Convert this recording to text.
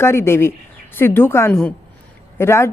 Devi, Sidhu Kanhu,